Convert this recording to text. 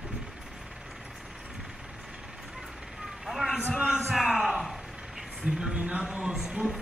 Avanza, avanza. Si caminamos con